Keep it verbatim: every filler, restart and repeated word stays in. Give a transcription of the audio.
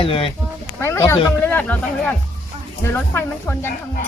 เลย ไม่ไม่เราต้องเลือกเราต้องเลือก เดี๋ยวรถไฟมันชนกันทำไง